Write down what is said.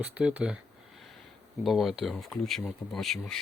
Пустити. Давайте його включимо, побачимо.